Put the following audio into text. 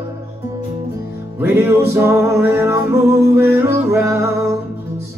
Radio's on and I'm moving around.